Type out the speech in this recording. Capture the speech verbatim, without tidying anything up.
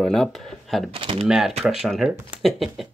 Growing up, had a mad crush on her.